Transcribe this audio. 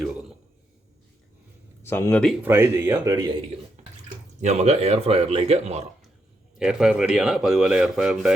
വെക്കുന്നു. സംഗതി ഫ്രൈ ചെയ്യാൻ റെഡിയായിരിക്കുന്നു. ഇനി നമുക്ക് എയർ ഫ്രയറിലേക്ക് മാറാം. എയർ ഫ്രയർ റെഡിയാണ്. അപ്പോൾ അതുപോലെ എയർ ഫ്രയറിന്റെ